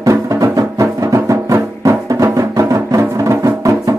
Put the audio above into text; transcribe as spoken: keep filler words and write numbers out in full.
(no speech)